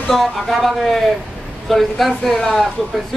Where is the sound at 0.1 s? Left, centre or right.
Centre.